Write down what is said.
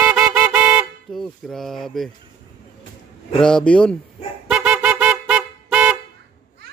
Ito, grabe. Grabe yun.